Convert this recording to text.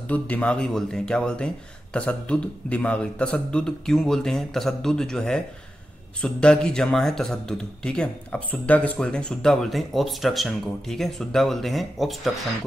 दिमागी बोलते हैं। क्या बोलते हैं? तसद्दुद दिमागी। तसद्दुद क्यों बोलते हैं? तसद्दुद जो है सुद्दा की जमा है तसद्दुद, ठीक है। अब सुद्दा किसको बोलते हैं? सुद्दा बोलते हैं ऑब्स्ट्रक्शन को, ठीक है, सुद्दा बोलते हैं ऑब्स्ट्रक्शन को।